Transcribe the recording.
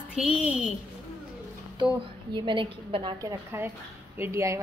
थी। तो ये मैंने केक बना के रखा है, ये DIY।